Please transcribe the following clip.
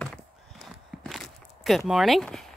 Good morning.